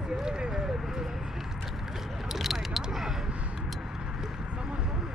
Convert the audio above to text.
Oh my gosh. Someone told me.